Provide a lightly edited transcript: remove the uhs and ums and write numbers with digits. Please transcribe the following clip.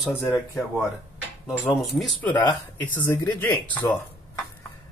Fazer aqui agora, nós vamos misturar esses ingredientes, ó.